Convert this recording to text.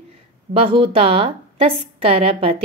Bahuda Taskarapati.